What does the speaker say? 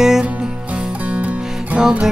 On the